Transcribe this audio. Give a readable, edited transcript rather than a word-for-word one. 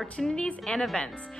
Opportunities and events.